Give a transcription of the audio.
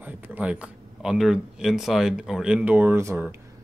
Like under, inside or indoors or.